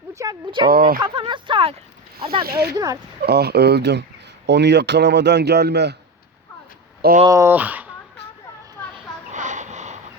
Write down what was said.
Bıçak bıçak Ah. kafana sak. Adam öldün artık. Ah öldüm. Onu yakalamadan gelme. Ah.